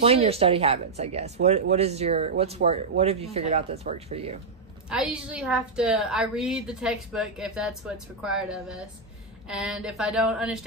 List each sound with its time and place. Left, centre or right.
0.0 s speech: centre
4.8 s a woman's voice: centre